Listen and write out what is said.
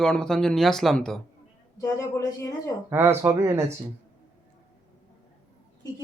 অমৃতাঞ্জন নিয়ে আসলাম তো। যা যা বলেছি এনেছো? হ্যাঁ, সবই এনেছি। কি কি?